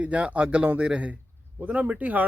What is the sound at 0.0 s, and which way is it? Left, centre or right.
A man's voice, right.